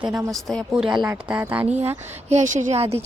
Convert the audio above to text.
ना मस्त या पुऱ्या लाटतात आणि ना हे असे जे आधीचे.